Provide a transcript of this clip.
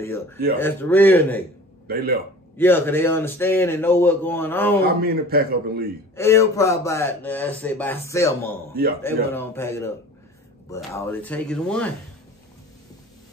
Here. Yeah. That's the real nigga. They left. Yeah, because they understand and know what's going on. How many pack up and leave? They probably about, I say, by 7 of them. Yeah. They went on and pack it up. But all it take is one.